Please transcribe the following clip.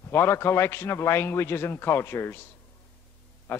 What a collection of languages and cultures. A